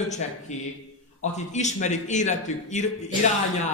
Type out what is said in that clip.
Bölcsekké, akik ismerik életük irányát.